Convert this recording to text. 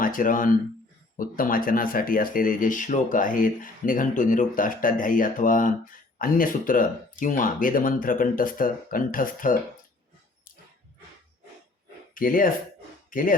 आचरण, उत्तम आचरणासाठी असलेले जे श्लोक आहेत, निघंटू, निरुक्त, अष्टाध्यायी अथवा अन्य सूत्र किंवा वेदमंत्र कंठस्थ केले.